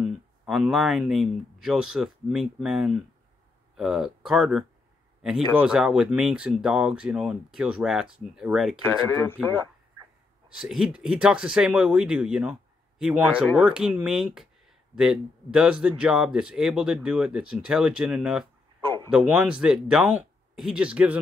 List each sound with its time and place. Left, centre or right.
0.0 s speech: centre
8.8 s speech: centre
10.5 s speech: centre
18.8 s a sound: right
19.0 s speech: centre